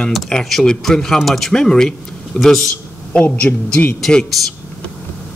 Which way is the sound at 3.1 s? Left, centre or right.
Left.